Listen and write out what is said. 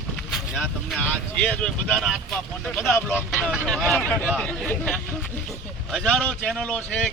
જ્યાં તમને આ જે જોઈ બધાના હાથમાં ફોન ને બધા બ્લોગ બનાવે છે. વાહ ભાઈ વાહ. હજારો ચેનલો છે.